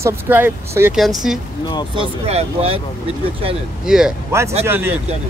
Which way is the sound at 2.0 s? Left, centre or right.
Right.